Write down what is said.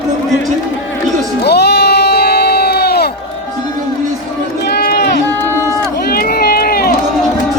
교체를 이겼습니다. 지금의 우리의 상황은.